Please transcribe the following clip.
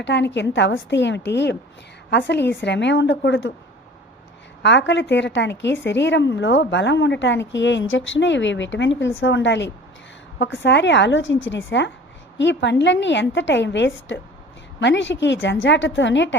తినటానికి ఎంత అవస్థ ఏమిటి? అసలు ఈ శ్రమే ఉండకూడదు. ఆకలి తీరటానికి, శరీరంలో బలం ఉండటానికి ఏ ఇంజక్షన్, ఇవి విటమిన్ పిల్సో ఉండాలి. ఒకసారి ఆలోచించి నిశా, ఈ పనులన్నీ ఎంత టైం వేస్ట్. మనిషికి జంజాటతోనే.